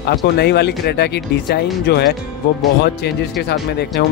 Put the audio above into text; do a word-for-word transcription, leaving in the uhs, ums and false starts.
आपको नई वाली क्रेटा की डिज़ाइन जो है वो बहुत चेंजेस के साथ में देखने को।